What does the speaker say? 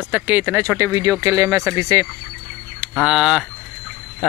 तक के इतने छोटे वीडियो के लिए मैं सभी से।